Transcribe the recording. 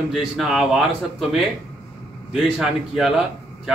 చేసిన ఆ వారసత్వమే దేశానికి అలా.